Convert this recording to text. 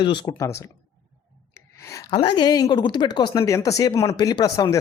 చూసుకుంటున్నారు అసలు. అలాగే ఇంకోటి గుర్తుపెట్టుకోవస్తుందంటే ఎంతసేపు మనం పెళ్లి ప్రస్తావన.